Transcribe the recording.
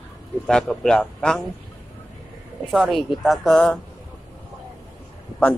Kita ke belakang. Sorry, kita ke depan.